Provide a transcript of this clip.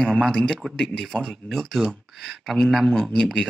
Mà mang tính chất quyết định thì phó chủ tịch nước thường trong những năm nhiệm kỳ.